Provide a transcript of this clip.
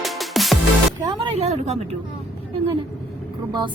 Camera ഇല്ലാതെ എടുക്കാൻ പറ്റുമോ? എങ്ങനെ? കൃപാ.